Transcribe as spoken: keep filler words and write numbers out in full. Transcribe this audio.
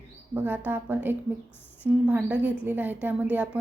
बघा, आता आपण एक मिक्सिंग भांडं घेतलेलं आहे, त्यामध्ये आपण.